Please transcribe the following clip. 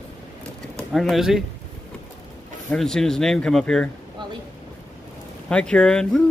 I don't know, is he? I haven't seen his name come up here. Wally. Hi, Karen. Woo.